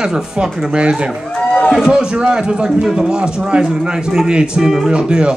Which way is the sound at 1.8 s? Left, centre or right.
Centre.